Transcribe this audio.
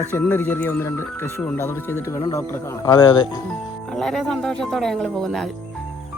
ചെന്നൊരു ചെറിയ ഒന്ന് രണ്ട് ടെസ്റ്റും ഉണ്ട്, അതോടെ ചെയ്തിട്ട് വേണം ഡോക്ടറെ കാണാൻ. അതെ അതെ. വളരെ സന്തോഷത്തോടെ ഞങ്ങൾ പോകുന്നത്.